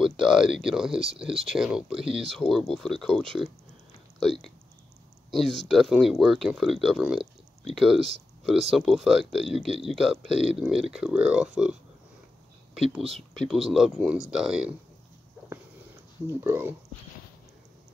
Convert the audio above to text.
Would die to get on his channel, but he's horrible for the culture. Like, he's definitely working for the government, because for the simple fact that you got paid and made a career off of people's loved ones dying, bro.